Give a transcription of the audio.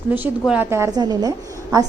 लुसलुशीत गोळा तयार झालेला आहे.